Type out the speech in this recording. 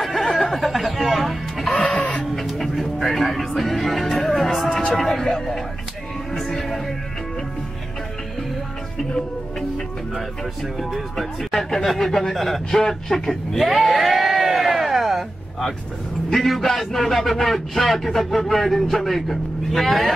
Right now you're just like, Stitch your makeup on. Alright, first thing we're gonna do is buy two. And then we're gonna eat jerk chicken. Yeah! Oxtail. Did you guys know that the word jerk is a good word in Jamaica? Yeah.